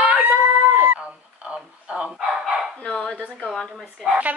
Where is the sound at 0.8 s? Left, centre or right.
Right.